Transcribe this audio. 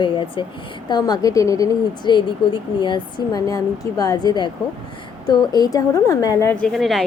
হয়ে গেছে, তাও মাকে টেনে টেনে হিঁচড়ে এদিক ওদিক নিয়ে আসছি, মানে আমি কি বাজে দেখো। তো এইটা হলো না মেলার যেখানে।